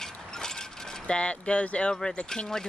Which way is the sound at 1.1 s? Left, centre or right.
Left.